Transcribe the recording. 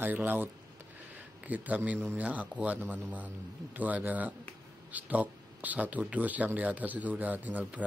Air laut. Kita minumnya aqua teman-teman. Itu ada stok satu dus yang di atas itu udah tinggal.